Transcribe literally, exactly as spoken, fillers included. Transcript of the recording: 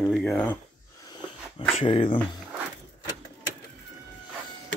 Here we go. I'll show you them.